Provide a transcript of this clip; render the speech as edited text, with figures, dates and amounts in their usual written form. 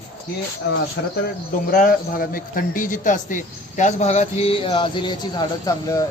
हे खरं तर डोंगराळ भागात म्हणजे थंडी जिथं असते त्याच भागात ही अझेलियाची झाडं चांगलं.